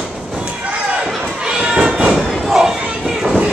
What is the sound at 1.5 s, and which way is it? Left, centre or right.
Cat, centre.